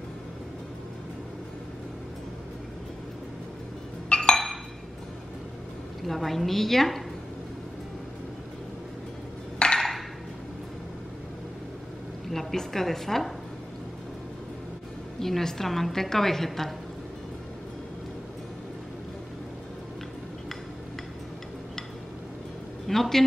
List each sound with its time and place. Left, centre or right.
4.1 s glass: centre
6.0 s a woman's voice: centre
9.8 s a sound: centre
12.3 s a woman's voice: centre
15.1 s a woman's voice: centre
22.8 s a woman's voice: centre